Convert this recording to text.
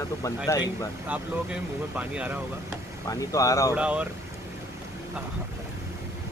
तो बनता है एक बार। आप लोगों के मुंह में पानी आ रहा होगा। पानी तो आ रहा होगा। थोड़ा और।